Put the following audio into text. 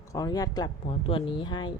ขออนุญาตกลับหัวตัวนี้ให้